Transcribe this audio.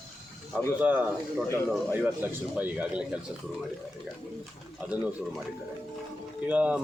ಅದು ಸಹ ಟೋಟಲ್ಲು 50 ಲಕ್ಷ ರೂಪಾಯಿ ಈಗಾಗಲೇ ಕೆಲಸ ಶುರು ಮಾಡಿದ್ದಾರೆ. ಈಗ ಅದನ್ನು ಶುರು ಮಾಡಿದ್ದಾರೆ ಈಗ.